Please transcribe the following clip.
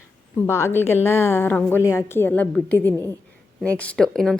ಬಾಗಿಲಿಗೆಲ್ಲ ರಂಗೋಲಿ ಹಾಕಿ ಎಲ್ಲ ಬಿಟ್ಟಿದ್ದೀನಿ. ನೆಕ್ಸ್ಟು ಇನ್ನೊಂದು.